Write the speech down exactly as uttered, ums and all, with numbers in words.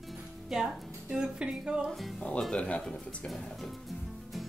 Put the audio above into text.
Yeah, you look pretty cool. I'll let that happen if it's gonna happen.